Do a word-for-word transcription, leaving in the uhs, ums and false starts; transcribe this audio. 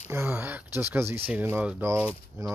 Uh, just 'cause he seen another dog, you know.